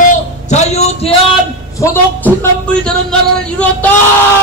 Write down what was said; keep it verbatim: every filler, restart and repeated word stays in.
자유 대한 소득 칠만 불 되는 나라를 이루었다.